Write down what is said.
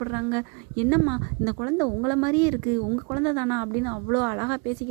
என்னம்மா இந்த குழந்தை உங்களை மாதிரியே இருக்குது, உங்கள் குழந்தை தானா அப்படின்னு அவ்வளோ அழகாக பேசி.